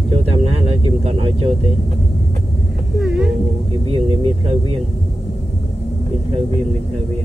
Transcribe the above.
ចូលតាមណាឥឡូវគេមិនទាន់ឲ្យចូលទេអូគេវៀងនេះមានផ្លូវវៀងមានផ្លូវវៀងមានផ្លូវវៀង។